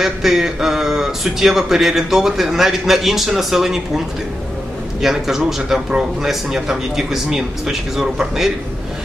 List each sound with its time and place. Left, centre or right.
0.0 s speech: centre
5.0 s speech: centre